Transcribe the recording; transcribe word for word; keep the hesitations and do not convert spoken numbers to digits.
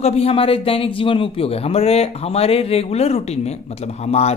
का भी हमारे दैनिक जीवन में उपयोग है। हमारे हमारे रेगुलर रूटीन में, मतलब हमारे।